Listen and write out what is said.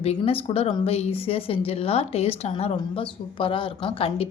Beginners கூட ரொம்ப ஈஸியாக செஞ்சிடலாம். டேஸ்ட் ஆனால் ரொம்ப சூப்பராக இருக்கும். கண்டிப்பாக.